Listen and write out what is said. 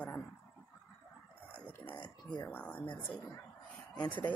What I'm looking at here while I'm meditating. And today